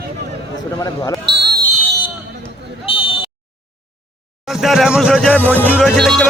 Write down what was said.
ছোট মানে ভালো। র্যামোস রয়েছে, মঞ্জু রয়েছে দেখতে।